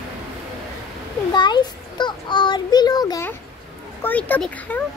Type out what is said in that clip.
Guys तो और भी लोग हैं, कोई तो दिखाओ।